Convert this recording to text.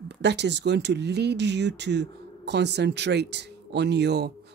That is going to lead you to concentrate on your